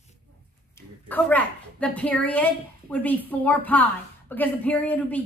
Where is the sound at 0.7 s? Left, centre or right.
Centre.